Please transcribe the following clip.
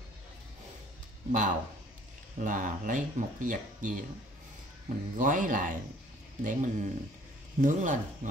Bào là lấy một cái vật gì đó, mình gói lại để mình nướng lên.